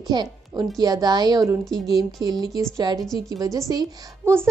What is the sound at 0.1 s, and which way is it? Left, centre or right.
A woman's voice, centre.